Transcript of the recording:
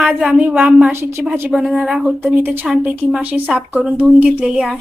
आज आम्ही वाम माशीची भाजी बनवणार आहोत. तर मी ते छानपैकी माशी साफ करून धुवून घेतलेली आहे.